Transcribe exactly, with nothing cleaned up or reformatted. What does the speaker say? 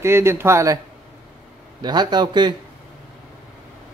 Cái điện thoại này để hát karaoke.